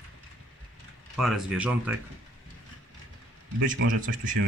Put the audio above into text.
Parę zwierzątek. Być może coś tu się